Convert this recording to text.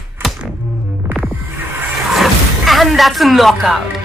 And that's a knockout.